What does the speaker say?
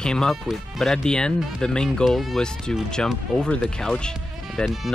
Came up with. But at the end, the main goal was to jump over the couch, then